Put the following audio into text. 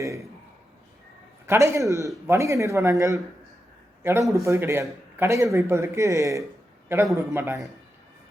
கடைகள், வணிக நிறுவனங்கள் இடம் கொடுப்பது கிடையாது. கடைகள் வைப்பதற்கு இடம் கொடுக்க மாட்டாங்க.